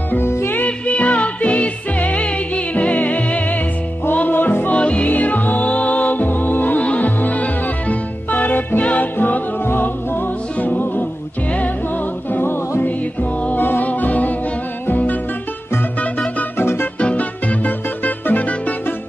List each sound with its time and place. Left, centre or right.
0.7 s music: left
4.7 s music: left
5.0 s music: left
6.8 s music: left
12.3 s music: left
12.8 s music: left
16.5 s music: left
17.0 s music: left